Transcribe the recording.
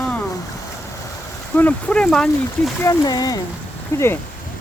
그거는 풀에 많이 있긴 끼었네. 그지?